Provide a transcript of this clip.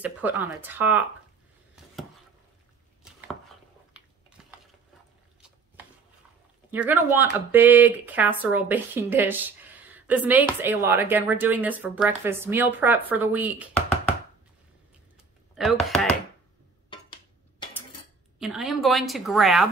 To put on the top. You're gonna want a big casserole baking dish. This makes a lot. Again, we're doing this for breakfast meal prep for the week. Okay. And I am going to grab